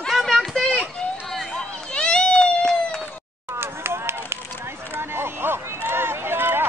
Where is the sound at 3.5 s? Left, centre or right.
Right.